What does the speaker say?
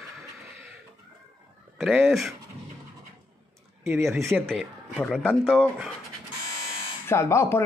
3 y 17. Por lo tanto, salvaos por